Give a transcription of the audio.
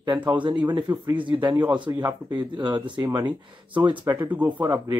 10,000. Even if you freeze, you have to pay the same money. So it's better to go for upgrade.